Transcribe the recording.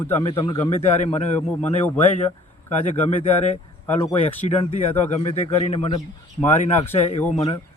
અમે તમને ગમે ત્યારે મને એવો ભય છે કે આજે ગમે ત્યારે આ લોકો એક્સિડન્ટથી અથવા ગમે તે કરીને મને મારી નાખશે એવો મને.